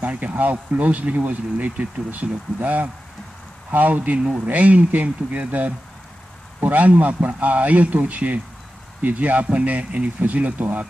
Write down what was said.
કારણ કે how closely he was related to Rasul Khuda, how the Nurain came together. કુરાનમાં પણ આ આયતો છે કે જે આપણને એની ફઝીલતો આપે.